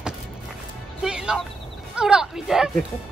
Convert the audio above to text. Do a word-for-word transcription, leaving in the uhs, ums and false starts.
せーの、ほら見て。